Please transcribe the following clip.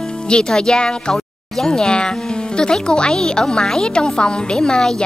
Vì thời gian cậu vắng nhà, tôi thấy cô ấy ở mãi trong phòng để Mai và.